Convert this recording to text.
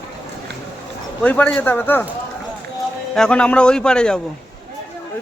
ওই পারে যেতে হবে তো, এখন আমরা ওই পারে যাব। ওই।